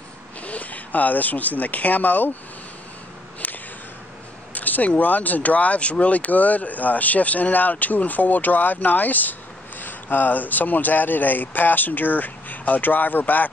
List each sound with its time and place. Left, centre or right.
0.4 s speech: left
3.4 s a sound: left
4.6 s speech: left